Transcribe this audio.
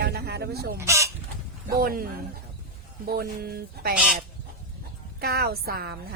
แล้วนะคะท่านผู้ชม บน 893นะคะ